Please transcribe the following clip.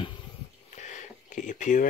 Get your puree.